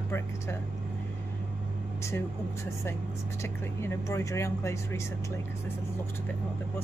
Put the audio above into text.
Fabric to alter things, particularly, you know, embroidery anglaise recently, because there's a lot of it. Well, there was.